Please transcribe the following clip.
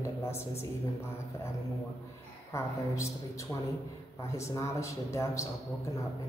The blessings even live forevermore. Proverbs 3:20. By his knowledge the depths are broken up, and